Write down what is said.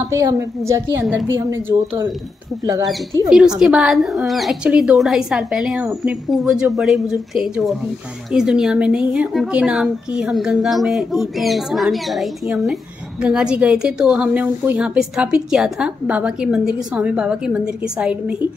पे हमने पूजा की, अंदर भी हमने जोत और धूप लगा दी थी। फिर उसके बाद एक्चुअली 2-2.5 साल पहले हम अपने पूर्व जो बड़े बुजुर्ग थे जो अभी इस दुनिया में नहीं है, उनके नाम की हम गंगा में ईंटें स्नान कराई थी। हमने गंगा जी गए थे तो हमने उनको यहाँ पे स्थापित किया था बाबा के मंदिर के, स्वामी बाबा के मंदिर के साइड में ही।